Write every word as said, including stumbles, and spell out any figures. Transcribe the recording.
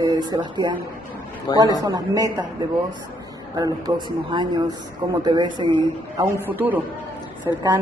Sebastián, Bueno. ¿Cuáles son las metas de vos para los próximos años? ¿Cómo te ves en, a un futuro cercano?